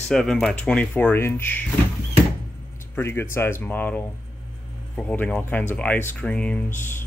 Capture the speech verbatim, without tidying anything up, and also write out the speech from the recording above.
Seven by twenty-four inch. It's a pretty good size model for holding all kinds of ice creams.